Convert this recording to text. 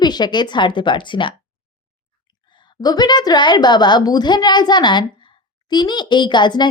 পেশাকে ছাড়তে পারছি না। গোপীনাথ রায়ের বাবা বুধেন রায় জানান, তিনি এই কাজ।